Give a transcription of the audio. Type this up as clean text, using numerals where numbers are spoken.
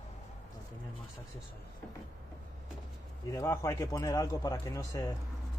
Para tener más acceso ahí. Y debajo hay que poner algo para que no se.